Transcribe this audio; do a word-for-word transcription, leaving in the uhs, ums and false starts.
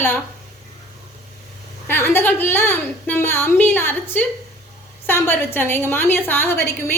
அந்த காலத்துலலாம் நம்ம அம்மியில் அரைச்சி சாம்பார் வச்சாங்க. எங்கள் மாமியார் சாக வரைக்குமே.